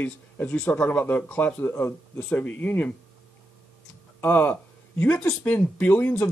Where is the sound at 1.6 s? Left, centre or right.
Left.